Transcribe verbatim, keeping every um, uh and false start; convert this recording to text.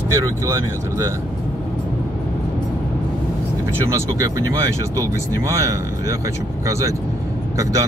Первый километр, да. И причем, насколько я понимаю, сейчас долго снимаю, я хочу показать, когда